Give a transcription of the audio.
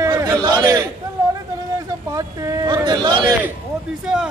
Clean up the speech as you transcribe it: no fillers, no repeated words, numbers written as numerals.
వర్ధిల్లాలి తెలుగుదేశం పార్టీ. ఓ దిశ.